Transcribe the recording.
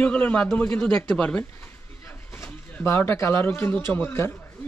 কলের মাধ্যমে কিন্তু দেখতে পারবেন। 12টা কালারও কিন্তু চমৎকার।